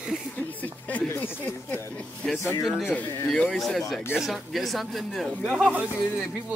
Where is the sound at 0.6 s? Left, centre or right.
Left.